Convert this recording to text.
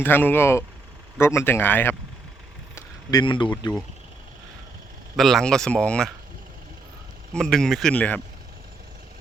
ทางนู้นก็ รถมันจะหงายครับ ดินมันดูดอยู่ ด้านหลังก็สมองนะ มันดึงไม่ขึ้นเลยครับ